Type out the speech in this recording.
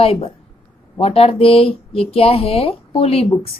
Bible. What are they? ये क्या है? Holy books.